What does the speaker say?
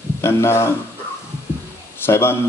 तेन्ना साहेबान.